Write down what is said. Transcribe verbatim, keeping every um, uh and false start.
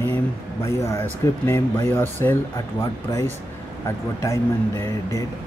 Name, buy uh, script name, buy or sell, at what price, at what time and uh, date.